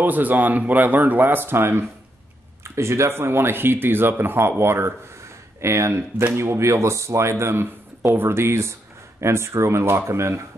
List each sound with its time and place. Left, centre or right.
0.0 s speech: right
2.6 s speech: right
5.6 s speech: right
6.3 s speech: right